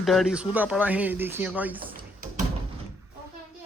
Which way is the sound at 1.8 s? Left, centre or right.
Right.